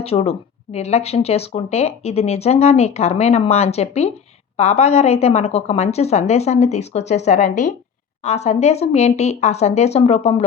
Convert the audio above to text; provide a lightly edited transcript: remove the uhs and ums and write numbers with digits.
చూడు, నిర్లక్ష్యం చేసుకుంటే ఇది నిజంగా నీ కర్మేనమ్మా అని చెప్పి బాబాగారు అయితే మనకు ఒక మంచి సందేశాన్ని తీసుకొచ్చేసారండి. ఆ సందేశం ఏంటి? ఆ సందేశం రూపంలో.